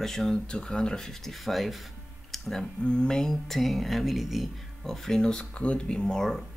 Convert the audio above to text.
Version 255, the maintainability of Linux could be more.